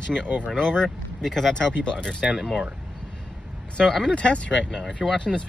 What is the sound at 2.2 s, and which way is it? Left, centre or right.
Speech, right.